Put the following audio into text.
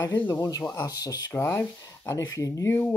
The ones what are subscribed, and if you're new,